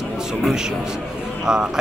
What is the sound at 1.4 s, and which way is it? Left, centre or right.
Speech, centre.